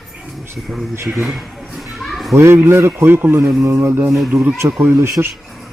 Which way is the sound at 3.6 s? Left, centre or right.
Right.